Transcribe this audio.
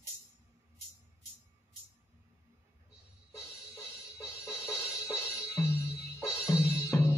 (no speech)